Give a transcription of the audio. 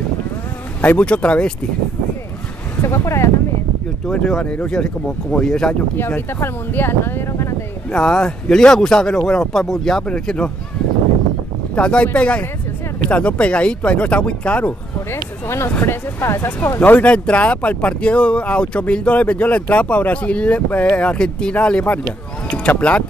Hay mucho travesti. Sí. ¿Se fue por allá también? Yo estuve en Río de Janeiro sí, hace como 10 años, 15 años. Y ahorita para el mundial, ¿no le dieron ganas de ir? Ah, yo le dije a Gustavo que no fuéramos para el mundial, pero es que no. Estando ahí Buenos precios, ¿cierto? Estando pegadito, ahí no está muy caro. Por eso, son buenos precios para esas cosas. No, hay una entrada para el partido a $8.000, vendió la entrada para Brasil, Argentina, Alemania. Mucha plata.